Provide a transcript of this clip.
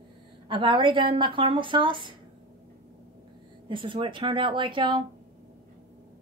I've already done my caramel sauce. This is what it turned out like, y'all.